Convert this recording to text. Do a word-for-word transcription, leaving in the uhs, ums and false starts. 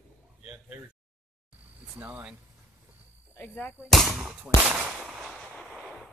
Yeah, Terry. It's nine. Exactly. Nine to twenty.